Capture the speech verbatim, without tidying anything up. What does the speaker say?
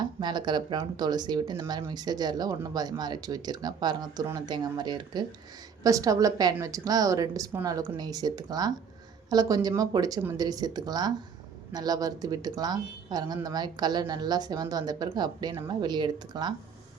மேலே இருக்கிற ப்ரௌன் தோலை சீவிட்டு இந்த மாதிரி மிக்சர் ஜாரில் ஒன்று பாதியமாக அரைச்சி வச்சுருக்கேன். பாருங்கள், துருவன தேங்காய் மாதிரியே இருக்குது. இப்போ ஸ்டவ்வில் பேன் வச்சுக்கலாம். ஒரு ரெண்டு ஸ்பூன் அளவுக்கு நெய் சேர்த்துக்கலாம். அதில் கொஞ்சமாக பொடிச்ச முந்திரி சேர்த்துக்கலாம். நல்லா வறுத்து விட்டுக்கலாம். பாருங்கள், இந்த மாதிரி கலர் நல்லா செவந்து வந்த பிறகு அப்படியே நம்ம வெளியே எடுத்துக்கலாம்.